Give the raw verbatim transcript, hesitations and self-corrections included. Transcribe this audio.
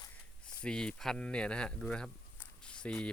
สี่พันเนี่ยนะฮะดูนะครับ สี่